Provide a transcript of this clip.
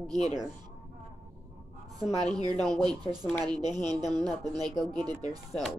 Getter. Somebody here don't wait for somebody to hand them nothing. They go get it themselves.